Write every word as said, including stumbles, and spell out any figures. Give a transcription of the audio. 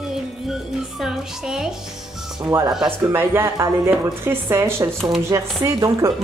Ils sont sèches. Voilà, parce que Maya a les lèvres très sèches, elles sont gercées, donc.